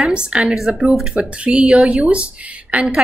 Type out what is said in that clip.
and it is approved for 3-year use. And